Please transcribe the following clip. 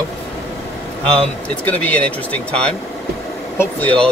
It's going to be an interesting time. Hopefully it all